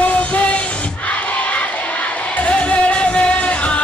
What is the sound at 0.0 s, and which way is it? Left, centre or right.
Music, left.